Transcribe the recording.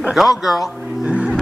Go, girl.